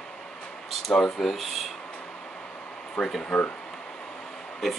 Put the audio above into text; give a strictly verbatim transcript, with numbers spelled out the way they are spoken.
Starfish freaking hurt. If